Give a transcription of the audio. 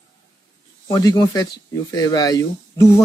Kon di gon fèt, yo fè bagay yo douvan.